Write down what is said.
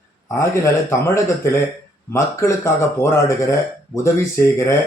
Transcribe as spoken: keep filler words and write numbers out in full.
ஆகையினால தமிழகத்தில் மக்களுக்காக போராடுகிற, உதவி செய்கிற.